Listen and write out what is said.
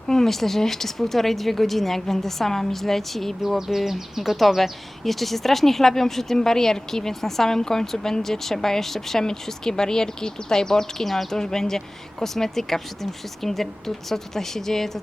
Myślę, że jeszcze z 1,5-2 godziny, jak będę sama mi zleci i byłoby gotowe. Jeszcze się strasznie chlapią przy tym barierki, więc na samym końcu będzie trzeba jeszcze przemyć wszystkie barierki, tutaj boczki, no ale to już będzie kosmetyka przy tym wszystkim, co tutaj się dzieje, to.